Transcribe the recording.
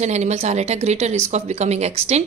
And animals are at a greater risk of becoming extinct.